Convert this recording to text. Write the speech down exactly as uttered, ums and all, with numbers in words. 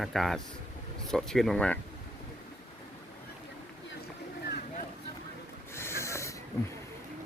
อากาศ สดชื่นมากๆ